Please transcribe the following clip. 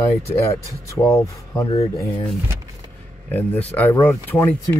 Night at 1200 and this I rode 22.